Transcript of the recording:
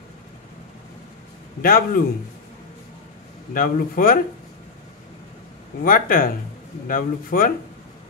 W, W for water, W for.